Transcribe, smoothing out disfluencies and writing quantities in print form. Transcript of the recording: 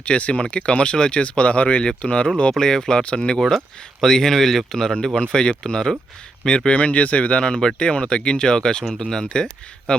వచ్చేసి మనకి కమర్షియల్ వచ్చేసి 16,000 చెప్తున్నారు. లోపల ఏ ఫ్లాట్స్ అన్నీ కూడా 15,000 చెప్తున్నారండి. 15 చెప్తున్నారు. మీరు పేమెంట్ చేసే విధానాన్ని బట్టి ఏమైనా తగ్గించే అవకాశం ఉంటుంది అంతే.